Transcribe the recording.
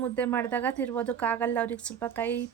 ಮುದ್ದೆ ಮಾಡಿದಾಗ ತಿರ್ವೋದಕ್ಕಾಗಲ್ಲ ಅವ್ರಿಗೆ, ಸ್ವಲ್ಪ ಕೈ.